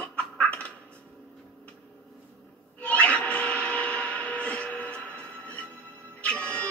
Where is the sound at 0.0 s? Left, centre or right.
Left.